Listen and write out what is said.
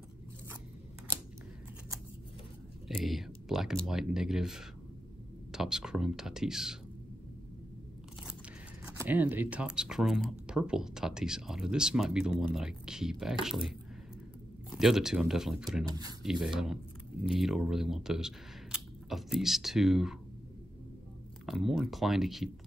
A black and white negative Topps Chrome Tatis. And a Topps Chrome Purple Tatis auto. This might be the one that I keep, actually. The other two I'm definitely putting on eBay. I don't need or really want those. Of these two, I'm more inclined to keep